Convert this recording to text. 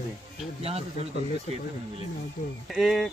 यहाँ से थोड़ी दूर पे खेत में मिले। एक।